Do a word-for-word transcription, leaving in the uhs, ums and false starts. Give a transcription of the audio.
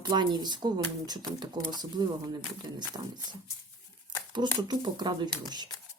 Плані військовому нічого там такого особливого не буде, не станеться. Просто тупо крадуть гроші.